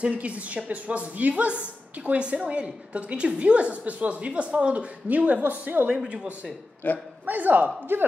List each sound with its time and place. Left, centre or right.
0.0 s a woman's voice: right
5.9 s a woman's voice: centre
6.8 s speech: left
7.2 s speech: right